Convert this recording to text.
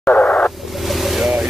Ja,